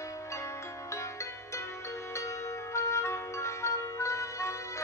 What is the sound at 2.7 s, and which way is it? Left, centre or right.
Marimba, left.